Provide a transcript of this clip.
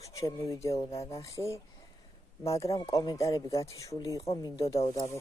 ჩემი ვიდეო ნანახი, მაგრამ კომენტარები გათიშული იყო, მინდოდაო.